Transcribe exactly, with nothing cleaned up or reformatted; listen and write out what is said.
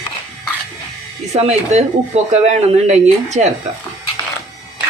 ഈ സമയത്ത് ഉപ്പൊക്കെ വേണമെന്നുണ്ടെങ്കിൽ ചേർക്കാം.